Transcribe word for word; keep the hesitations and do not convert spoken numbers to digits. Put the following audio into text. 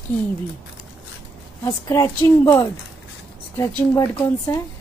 Kiwi. A scratching bird, scratching bird कौन सा है?